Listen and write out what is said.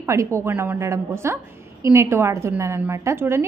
పడిపోకుండా ఉండడం కోసం ఈ నెట్ వాడుతున్నాను అనమాట. చూడండి.